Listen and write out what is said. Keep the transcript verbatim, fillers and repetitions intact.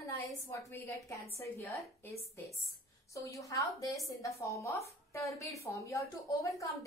What will get cancelled here is this. So you have this in the form of turbid form. You have to overcome.